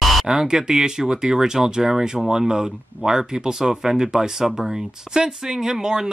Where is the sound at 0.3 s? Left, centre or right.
Centre.